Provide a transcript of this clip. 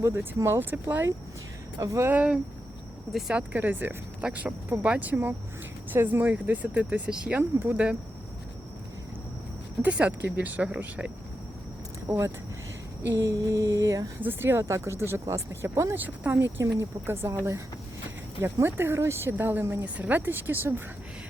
Будуть multiply в десятки разів. Так що побачимо, чи з моїх 10 тисяч єн буде десятки більше грошей. От. І зустріла також дуже класних японочок там, які мені показали, як мити гроші, дали мені серветочки, щоб